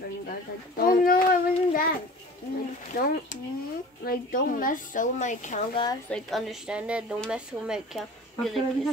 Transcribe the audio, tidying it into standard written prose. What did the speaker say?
Guys, like, oh no, I wasn't that. Don't mess up my account, guys. Like, understand that. Don't mess with my account. Because like,